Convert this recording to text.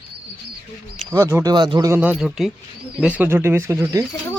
ঝুটি বা ঝুটি কোন ঝুটি, বিস্কুট ঝুটি, বিস্কুট ঝুটি।